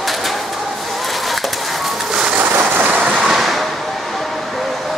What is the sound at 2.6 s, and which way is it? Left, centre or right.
Train, right.